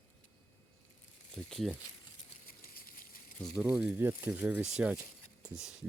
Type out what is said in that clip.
Такі здорові ветки вже висять. Тобто.